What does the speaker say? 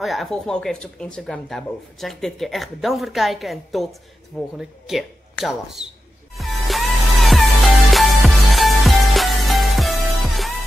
Oh ja, en volg me ook eventjes op Instagram daarboven. Dan zeg ik dit keer echt bedankt voor het kijken en tot de volgende keer. Tjallas.